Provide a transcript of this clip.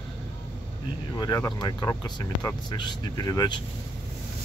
И вариаторная коробка с имитацией 6 передач.